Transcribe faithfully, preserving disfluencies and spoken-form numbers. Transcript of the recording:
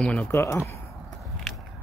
When I got her.